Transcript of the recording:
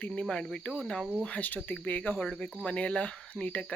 ತಿಂಡಿ ಮಾಡಿಬಿಟ್ಟು ನಾವು ಅಷ್ಟೊತ್ತಿಗೆ ಬೇಗ ಹೊರಡಬೇಕು. ಮನೆಯೆಲ್ಲ ನೀಟಾಗಿ.